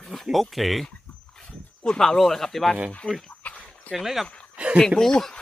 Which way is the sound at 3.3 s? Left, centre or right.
Left.